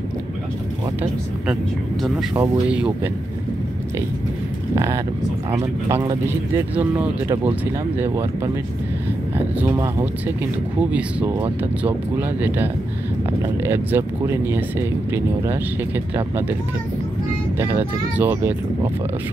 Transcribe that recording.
অর্থাৎ আপনার জন্য সব ওয়েই ওপেন। এই আর আমার বাংলাদেশিদের জন্য যেটা বলছিলাম যে ওয়ার্ক পারমিট জমা হচ্ছে কিন্তু খুবই স্লো, অর্থাৎ জবগুলা যেটা আপনার অ্যাবজর্ব করে নিয়েছে ইউক্রেনীয়রা, সেক্ষেত্রে আপনাদের দেখা যাচ্ছে জবের অফার।